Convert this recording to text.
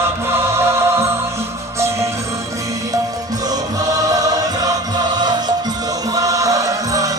আকাশ, চিরদিন তোমার আকাশ, তোমার।